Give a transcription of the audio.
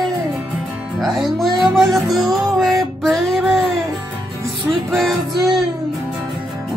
Aide-moi à me retrouver, baby. Je suis perdu.